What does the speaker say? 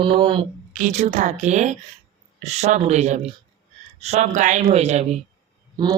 কোনো কিছু থাকে সব উড়ে যাবে, সব গায়েব হয়ে যাবে।